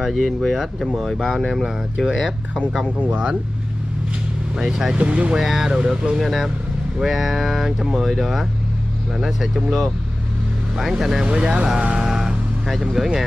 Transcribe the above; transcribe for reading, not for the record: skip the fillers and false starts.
Zin QS 110 bao anh em là chưa ép, không công không quển. Này xài chung với QA đồ được luôn nha anh em. QA 110 được á là nó xài chung luôn. Bán cho anh em với giá là 250 ngàn.